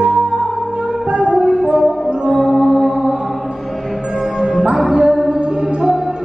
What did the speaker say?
光陰不會復來，萬樣青春。